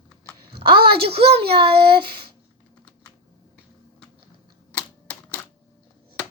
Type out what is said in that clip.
Al acıkıyorum ya öf.